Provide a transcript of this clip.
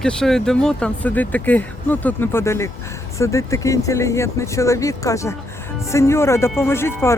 Що йдемо, там сидить такий, ну тут неподалік, сидить такий інтелігентний чоловік, каже: "Сеньора, допоможіть пару.